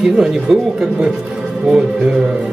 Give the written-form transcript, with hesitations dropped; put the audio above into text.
Ну, они БУ как бы, вот.